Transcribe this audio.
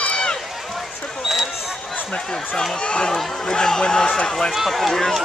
Triple S. Smithfield Selma. They've been winless like the last couple of years.